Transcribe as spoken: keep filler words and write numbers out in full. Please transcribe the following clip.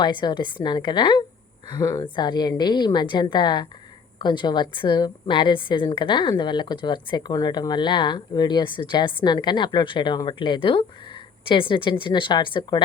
Voice over ఇస్తున్నాను కదా, sorry అండి. ఈ మధ్య అంతా కొంచెం works, marriage season కదా, అందువల్ల కొంచెం వర్క్స్ ఎక్కువ ఉండటం వల్ల వీడియోస్ చేస్తున్నాను కానీ అప్లోడ్ చేయడం అవ్వట్లేదు. చేసిన చిన్న చిన్న షార్ట్స్ కూడా.